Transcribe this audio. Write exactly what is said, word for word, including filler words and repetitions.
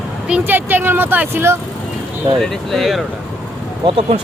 তিন চার ট্যাঙ্গের মতো আইছিল। তাই? কতক্ষণ?